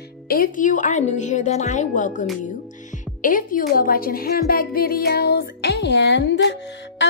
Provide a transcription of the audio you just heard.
If you are new here, then I welcome you. If you love watching handbag videos and